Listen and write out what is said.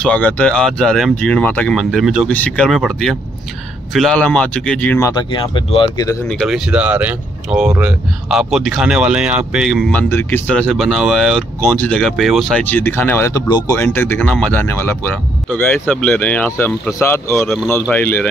स्वागत है। आज जा रहे हैं हम जीर्ण माता के मंदिर में, जो कि सीकर में पड़ती है। फिलहाल हम आ चुके हैं जीर्ण माता के यहाँ पे द्वार के इधर से निकल के सीधा आ रहे हैं और आपको दिखाने वाले हैं यहाँ पे मंदिर किस तरह से बना हुआ है और कौन सी जगह पे है, वो सारी चीज़ें दिखाने वाले हैं। तो ब्लॉग को एंड तक देखना, मजा आने वाला पूरा। तो गाइस सब ले रहे हैं यहाँ से हम प्रसाद और मनोज भाई ले रहे हैं।